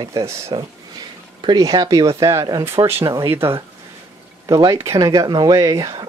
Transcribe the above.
Like this. So pretty happy with that. Unfortunately, the light kind of got in the way.